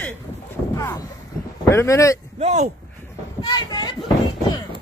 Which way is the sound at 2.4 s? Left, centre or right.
Right.